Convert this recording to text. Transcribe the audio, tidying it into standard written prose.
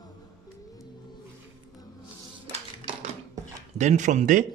Then from there,